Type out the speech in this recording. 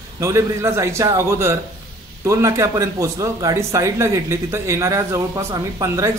नवले ब्रिजला जायच्या अगोदर टोल नाक्यापर्यंत पोहोचलो, गाडी साईडला घेतली. तिथं येणाऱ्या जवळपास आम्ही 15 एक.